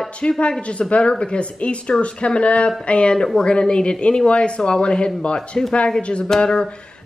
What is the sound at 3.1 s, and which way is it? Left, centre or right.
Speech, centre.